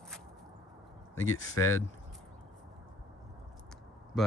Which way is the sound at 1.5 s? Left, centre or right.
Centre.